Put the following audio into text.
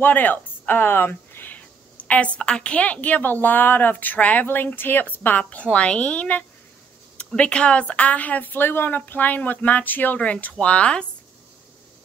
What else? As I can't give a lot of traveling tips by plane because I have flew on a plane with my children twice.